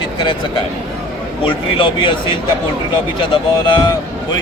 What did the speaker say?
शेतकऱ्याचं काय? Poultry lobby असेल, त्या पोल्ट्री लॉबीच्या दबावाला बळी.